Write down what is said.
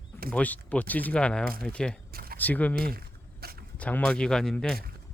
멋지지가 않아요. 이렇게 지금이 장마 기간인데.